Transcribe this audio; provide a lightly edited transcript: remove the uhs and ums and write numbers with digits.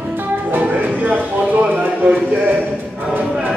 Comedian kan náà lájọ jẹ́.